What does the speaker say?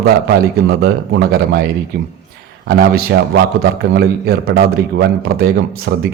പാലിക്കുന്നത് ഗുണകരമായിരിക്കും. അനാവശ്യ വാക്കുതർക്കങ്ങളിൽ ഏർപ്പെടാതിരിക്കുവാൻ പ്രത്യേകം ശ്രദ്ധിക്കുക.